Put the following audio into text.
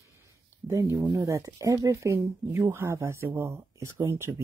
Then you will know that everything you have as well is going to be.